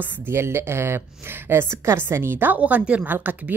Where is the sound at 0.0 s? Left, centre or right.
Right.